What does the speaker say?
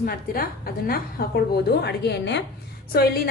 ಮಾಡ್ತೀರಾ ಅದನ್ನ ಹಾಕೊಳ್ಬೋದು ಅಡುಗೆ ಎಣ್ಣೆ. ಸೊ ಇಲ್ಲಿ.